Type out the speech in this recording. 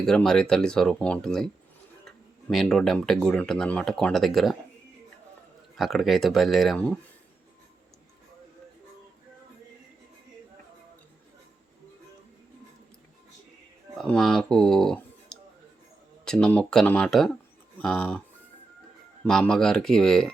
దగ్గర మరీ తల్లి స్వరూపం ఉంటుంది. మెయిన్ రోడ్డు వెంబటే గుడి ఉంటుంది అనమాట, కొండ దగ్గర. అక్కడికైతే బయలుదేరాము. మాకు చిన్న మొక్క అన్నమాట. మా అమ్మగారికి.